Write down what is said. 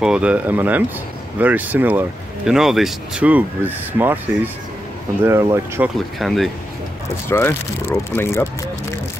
For the M&M's, very similar. You know this tube with Smarties, and they are like chocolate candy. Let's try. We're opening up.